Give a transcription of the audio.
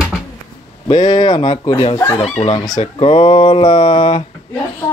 Be, anakku dia sudah pulang sekolah.